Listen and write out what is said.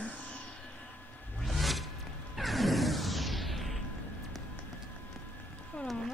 Hold on.